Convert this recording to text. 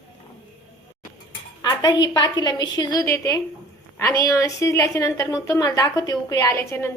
आता ही पातीला मी शिजू देते आणि शिजल्याच्या नंतर मग तुम्हाला दाखवते उकळी आल्याच्या नंतर.